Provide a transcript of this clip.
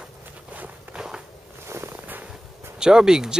Ciobik, gdzie?